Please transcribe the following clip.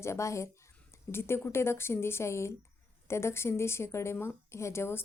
बाहेर जिथे कुठे दक्षिण दिशा येईल त्या दक्षिण दिशेकडे मग ह्या ज्या वस्तू.